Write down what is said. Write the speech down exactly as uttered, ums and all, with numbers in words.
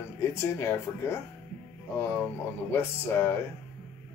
It's in Africa, um, on the west side.